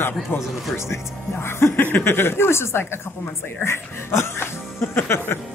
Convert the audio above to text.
Not propose on the first date. No. It was just like a couple months later.